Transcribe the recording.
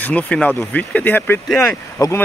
No final do vídeo, porque de repente tem algumas